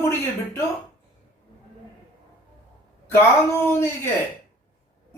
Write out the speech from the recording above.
ಗುಡಿಗೆ ಬಿಟ್ಟು ಕಾನೂನಿಗೆ.